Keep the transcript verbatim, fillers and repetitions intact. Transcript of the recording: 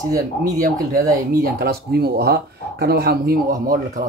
Sida medianka la raadaya, median class muhiim u ahaa, kana waxaa muhiim u ah modal class.